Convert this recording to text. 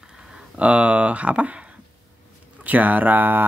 Apa? Jarak.